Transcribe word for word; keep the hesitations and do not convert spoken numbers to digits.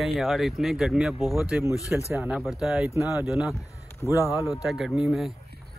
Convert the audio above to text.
यार इतनी गर्मियाँ बहुत मुश्किल से आना पड़ता है, इतना जो ना बुरा हाल होता है गर्मी में।